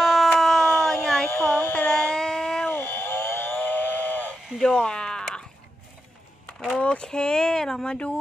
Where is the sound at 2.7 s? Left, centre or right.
Left.